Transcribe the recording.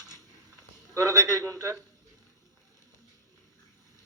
করো দেখে এই গুণটা।